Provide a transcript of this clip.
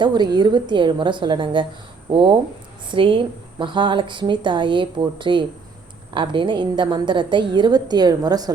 ஒரு 27 முறை சொல்லணுங்க. ஓம் ஸ்ரீ மகாலட்சுமி தாயே போற்றி அப்படின்னு இந்த மந்திரத்தை 27 முறை.